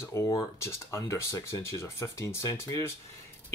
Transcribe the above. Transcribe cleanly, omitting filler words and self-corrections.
Or just under 6 inches or 15 centimeters.